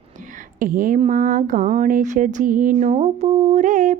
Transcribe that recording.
એમાં ગણેશજીનો પૂરે.